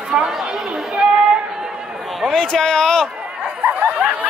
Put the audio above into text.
蒙一领先，蒙一加油！